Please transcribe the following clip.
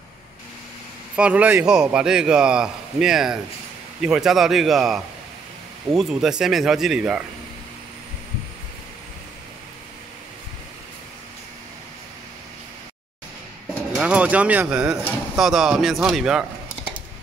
放出来以后，把这个面一会儿加到这个5组的鲜面条机里边。然后将面粉倒到面仓里边。